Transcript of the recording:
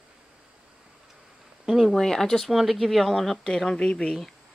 Anyway, I just wanted to give you all an update on VB.